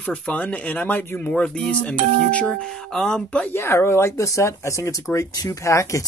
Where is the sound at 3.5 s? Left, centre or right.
Left.